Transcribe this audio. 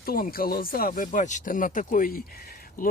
Тонка лоза, ви бачите, на такої.